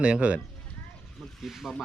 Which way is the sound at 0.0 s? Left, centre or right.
Right.